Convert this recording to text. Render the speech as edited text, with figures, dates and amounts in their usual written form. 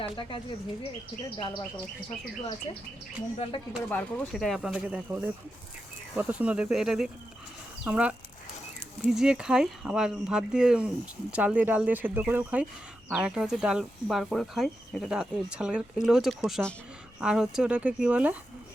ডালটাকে আজকে ভেজে এর থেকে ডাল বার করবো। খোসা শুদ্ধ আছে। মুগ ডালটা কী করে বার করবো সেটাই আপনাদেরকে দেখাবো। দেখুন কত সুন্দর দেখতে। এটা দিয়ে আমরা ভিজিয়ে খাই, আবার ভাত দিয়ে চাল দিয়ে ডাল দিয়ে সেদ্ধ করেও খাই। আর একটা হচ্ছে ডাল বার করে খাই। এটা ডাল ছালের, এগুলো হচ্ছে খোসা। আর হচ্ছে ওটাকে কী বলে,